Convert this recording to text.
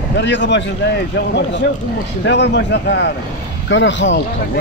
Кара йыкъа башла, эй, шагъул башла. Шагъул башла къара. Кара халкъ.